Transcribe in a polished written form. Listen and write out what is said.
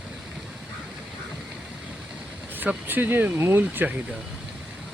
সবচেয়ে যে মূল চাহিদা।